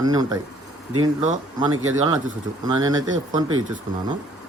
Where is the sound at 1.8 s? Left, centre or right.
Right.